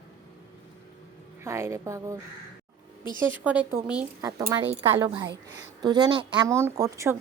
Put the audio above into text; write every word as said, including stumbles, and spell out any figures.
হায় রে পাগল। বিশেষ করে তুমি আর তোমার এই কালো ভাই, দুজনে এমন করছো।